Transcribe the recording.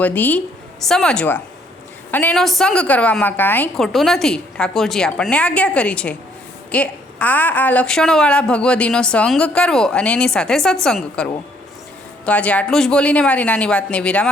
ભગવદી સમજવા અને એનો સંગ કરવામાં કાંઈ ખોટું નથી. ઠાકોરજી આપણને આજ્ઞા કરી છે કે આ આ લક્ષણોવાળા ભગવદીનો સંગ કરવો અને એની સાથે સત્સંગ કરવો. તો આજે આટલું જ બોલીને મારી નાની વાતને વિરામ.